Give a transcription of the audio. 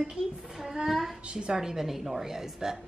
Cookies? Uh-huh. She's already been eating Oreos, but